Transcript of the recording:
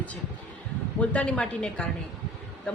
છે. મુલતાની માટીને કારણે.